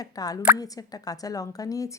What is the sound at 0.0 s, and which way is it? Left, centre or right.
A woman's voice, left.